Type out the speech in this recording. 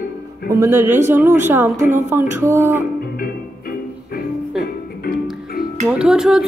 我们的人行路上不能放车。摩托车。